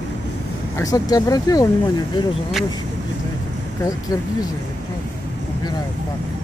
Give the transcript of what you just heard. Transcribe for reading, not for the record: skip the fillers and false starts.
А, кстати, ты обратила внимание, в Березовой роще какие-то эти киргизы или кто убирают парк?